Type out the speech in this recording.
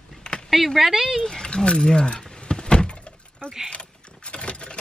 Are you ready? Oh, yeah. Okay.